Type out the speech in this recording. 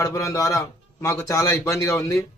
గడపడం ద్వారా మాకు చాలా ఇబ్బందిగా ఉంది.